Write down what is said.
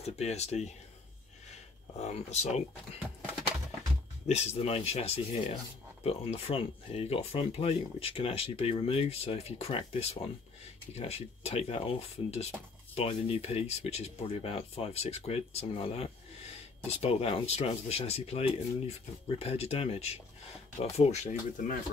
The BSD Assault. This is the main chassis here, but on the front here you've got a front plate which can actually be removed, so if you crack this one you can actually take that off and just buy the new piece, which is probably about 5 or 6 quid, something like that. Just bolt that on straight onto the chassis plate and you've repaired your damage. But unfortunately with the Maverick